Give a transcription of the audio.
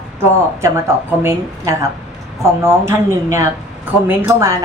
ก็จะมาตอบคอมเมนต์นะครับ ของน้องท่านหนึ่งนะครับคอมเมนต์เข้ามา